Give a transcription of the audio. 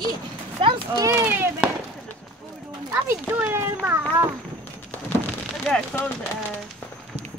I'm scared, man. I be doing that in my eye. You gotta close your eyes.